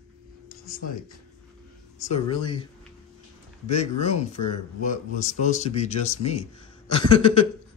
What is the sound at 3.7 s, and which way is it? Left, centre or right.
Speech, left.